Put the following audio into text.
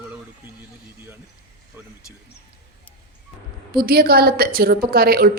വിളവെടുക്കുകയും ചെയ്യുന്ന രീതിയാണ് അവലംബിച്ചു വരുന്നത്. പുതിയ കാലത്ത് ചെറുപ്പക്കാരെ.